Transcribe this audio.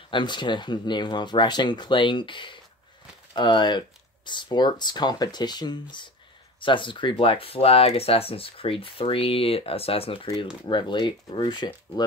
I'm just gonna name them off. Ratchet and Clank, Sports Competitions, Assassin's Creed Black Flag, Assassin's Creed 3, Assassin's Creed Revelation.